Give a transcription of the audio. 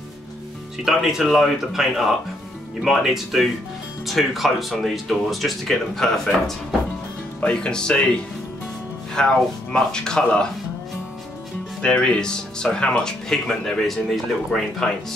So you don't need to load the paint up. You might need to do 2 coats on these doors just to get them perfect. But you can see how much colour there is, so how much pigment there is in these little green paints.